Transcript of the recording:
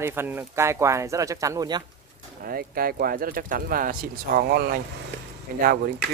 Thì phần cai quà này rất là chắc chắn luôn nhá. Đấy, cai quà rất là chắc chắn và xịn sò ngon lành. Cành đao của Đinh.